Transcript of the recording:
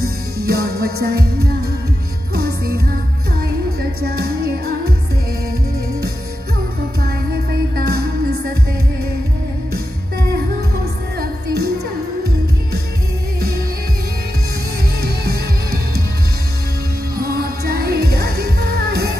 ย้อนว่าใจงามพอสิหักไผก็ใจอักเสบเฮาก็ไปตามสเต็ปแต่เฮาเสือกจริงจังอีหลี ขอบใจเด้อที่มาเฮ็ด